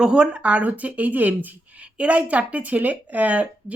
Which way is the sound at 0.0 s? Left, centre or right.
Right.